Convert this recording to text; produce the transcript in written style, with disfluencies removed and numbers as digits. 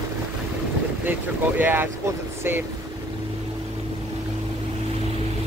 They took, oh, yeah, I suppose it's safe.